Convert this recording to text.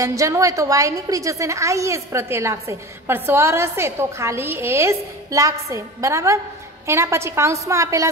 વ્યંજન હોય તો વાય નીકળી જશે ને IS પ્રત્યય લાગશે, પણ સ્વર હશે તો ખાલી એસ લાગશે, બરાબર? એના પછી કૌંસમાં આપેલા.